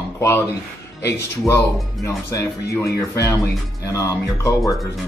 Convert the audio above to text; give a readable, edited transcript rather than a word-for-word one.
Quality H2O, you know what I'm saying, for you and your family and your coworkers.